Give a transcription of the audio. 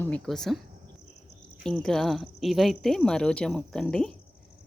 మీకోసం. ఇంకా ఇవైతే మా రోజా మొక్క అండి.